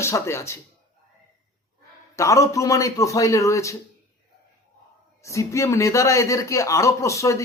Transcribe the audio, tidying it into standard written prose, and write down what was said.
সাথে আছে, তারও প্রমাণ এই প্রোফাইলে রয়েছে। সিপিএম নেতারা এদেরকে আরো প্রশ্রয়।